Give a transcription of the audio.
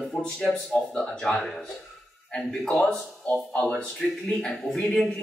Footsteps of the Acharyas, and because of our strictly and obediently